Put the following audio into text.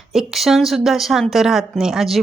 एक क्षणसुद्धा शांत राहत नाही.